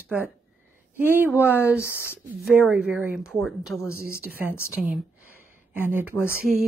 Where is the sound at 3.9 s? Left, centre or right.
Right.